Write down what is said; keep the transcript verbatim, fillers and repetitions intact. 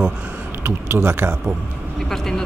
Tutto da capo. Ripartendo.